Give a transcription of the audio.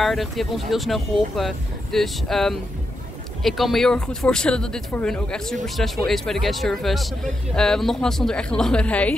Aardig, die hebben ons heel snel geholpen. Dus ik kan me heel erg goed voorstellen dat dit voor hun ook echt super stressvol is bij de guest service. Want nogmaals stond er echt een lange rij.